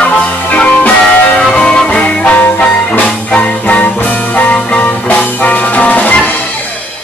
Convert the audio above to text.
(no speech)